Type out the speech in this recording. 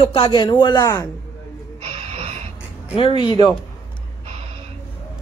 Look again, hold on. Me read up.